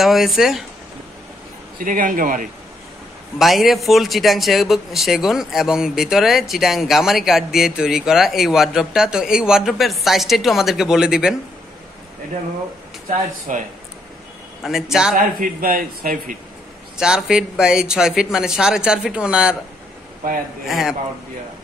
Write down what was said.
হয়েছে। চিটাগাং গামারি। বাইরে ফুল চিটাগং সেগুন এবং ভিতরে চিটাগং গামারি কাঠ দিয়ে তৈরি করা এই ওয়ার্ড্রপটা। তো এই ওয়ার্ড্রপের সাইজটা একটু আমাদেরকে বলে দিবেন। এটা হলো 4-6, মানে 4 feet by 6 feet. 4 feet by 6 feet, মানে 4.5 ফিট ওনার। হ্যাঁ।